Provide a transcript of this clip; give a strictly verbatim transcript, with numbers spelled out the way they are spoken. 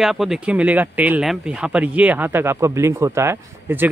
आपको देखिए मिलेगा टेल लैंप, यहाँ पर ये यहाँ तक आपका ब्लिंक होता है। इस जगह।